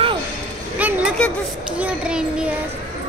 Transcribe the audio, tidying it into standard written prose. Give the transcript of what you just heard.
And look at this cute reindeer.